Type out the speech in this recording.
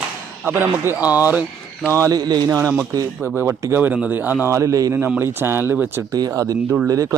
അപ്പോൾ നമുക്ക് 6 4 ലൈനാണ് നമുക്ക് പട്ടിക വരുന്നത്. ആ 4 ലൈന് നമ്മൾ ഈ ചാനൽ വെച്ചിട്ട് അതിന്റെ ഉള്ളിൽ.